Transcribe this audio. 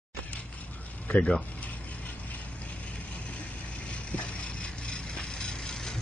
Okay, go.